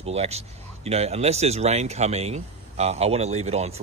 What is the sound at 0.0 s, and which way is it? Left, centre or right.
Speech, centre.